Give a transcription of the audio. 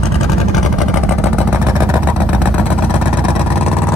(no speech)